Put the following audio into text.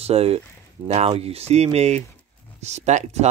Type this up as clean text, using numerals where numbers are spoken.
Also, Now You See Me, Spectre.